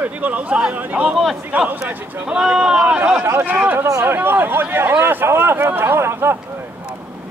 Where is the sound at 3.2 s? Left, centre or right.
Right.